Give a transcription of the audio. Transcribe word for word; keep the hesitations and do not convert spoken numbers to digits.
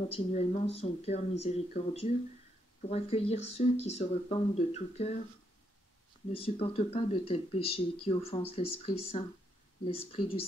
Continuellement son cœur miséricordieux pour accueillir ceux qui se repentent de tout cœur, ne supporte pas de tels péchés qui offensent l'Esprit Saint, l'Esprit du.